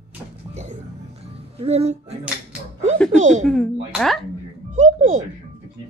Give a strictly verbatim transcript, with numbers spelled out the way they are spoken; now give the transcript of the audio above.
Mommy. Huh? Decision to keep.